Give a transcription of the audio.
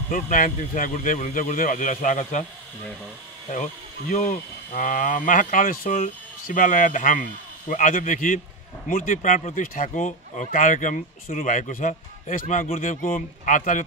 रूपनारायण तिमसिना गुरुदेव हुनुहुन्छ। गुरुदेव, हजुरलाई स्वागत छ। हो, यो महाकालेश्वर शिवालय धामको आजदेखि मूर्ति प्राण प्रतिष्ठाको कार्यक्रम सुरु भएको छ। यसमा गुरुदेवको आचार्य।